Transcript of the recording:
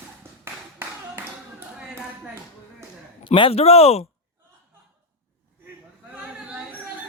Match draw.